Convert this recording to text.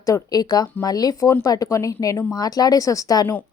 ఇక మళ్ళీ ఫోన్ పట్టుకొని నేను మాట్లాడేసి వస్తాను.